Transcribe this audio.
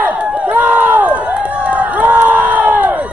Go! Run!